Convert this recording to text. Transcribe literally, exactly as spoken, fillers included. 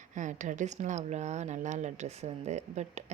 ட்ரெடிஷ்னலாக அவ்வளோவா நல்லா இல்லை ட்ரெஸ்ஸு வந்து. பட்.